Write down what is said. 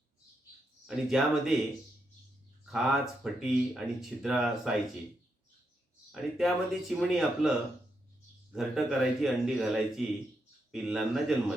आणि ज्यामध्ये खाच, फटी आणि छिद्र असायची आणि त्यामध्ये चिमणी आपलं घरटं करायची, अंडी घालायची, पिल्लांना जन्म.